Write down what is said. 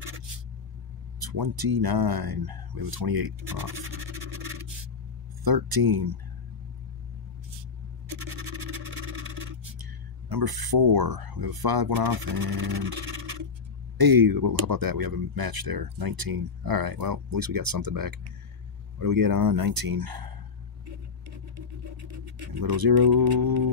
29. We have a 28 off. 13. Number 4. We have a 5 1 off, and hey, well, how about that? We have a match there. 19. All right, well, at least we got something back. What do we get on 19? A little 0.